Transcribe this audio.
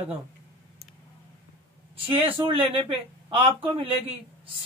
लगा हूं। 6 सूट लेने पे आपको मिलेगी।